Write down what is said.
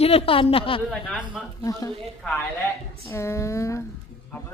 อยู่ในทันนะ มะอื้ออันนั้น มะอื้อเอ็ดขายแล้ว เออ เอาไป